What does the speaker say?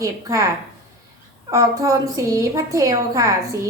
เก็บค่ะ ออกโทนสีพาสเทลค่ะ สี